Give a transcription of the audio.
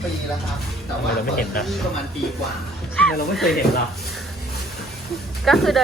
ปีแล้วครับ แต่ว่า ทำไมเราไม่เห็นนะ ที่ประมาณปีกว่า ทำไมเราไม่เคยเห็นล่ะ ก็คือเดิน